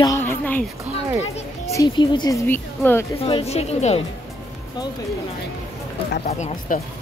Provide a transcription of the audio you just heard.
Y'all, that's not his cart. See, people just be, look, this is where the chicken go. Stop talking all stuff.